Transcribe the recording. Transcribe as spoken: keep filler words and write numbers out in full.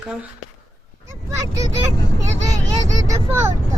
Jedę, jedę, jedę do portu.